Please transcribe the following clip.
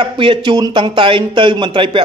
ពាក្យជូនតឹងតែងទៅមន្ត្រីពាក់